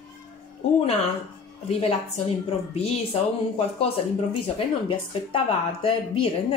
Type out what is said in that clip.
Una rivelazione improvvisa o un qualcosa di improvviso che non vi aspettavate vi renderà.